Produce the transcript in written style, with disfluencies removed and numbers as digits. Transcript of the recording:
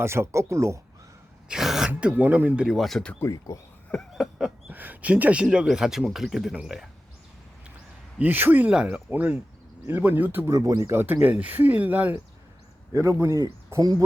와서 거꾸로 잔뜩 원어민들이 와서 듣고 있고 진짜 실력을 갖추면 그렇게 되는 거야. 이 휴일날 오늘 일본 유튜브를 보니까 어떤 게 휴일날 여러분이 공부.